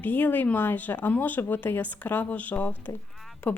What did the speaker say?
Білий майже, а може бути яскраво жовтий.